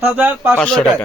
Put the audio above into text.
500 টাকা।